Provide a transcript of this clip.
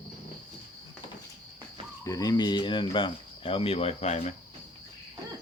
เดี๋ยวนี้มีไอ้นั่นบ้างแอลมี Wi-Fi ไหม?